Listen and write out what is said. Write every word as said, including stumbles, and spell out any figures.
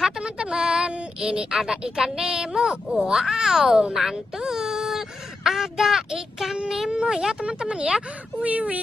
Teman-teman, ini ada ikan Nemo. Wow, mantul. Ada ikan Nemo ya teman-teman ya. Wih, wih.